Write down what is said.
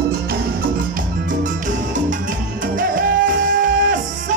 ¡Eso!